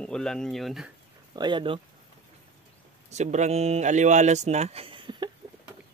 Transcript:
Ulan yun. O ayan o. Sobrang aliwalas na.